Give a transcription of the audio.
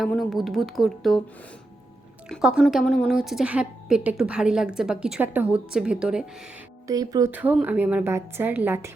কেমন বুদবুদ করতো, কখনো কেমন মনে হচ্ছে যে হ্যাঁ পেটটা একটু ভারী লাগছে বা কিছু একটা হচ্ছে ভেতরে। তো এই প্রথম আমি আমার বাচ্চার লাথি।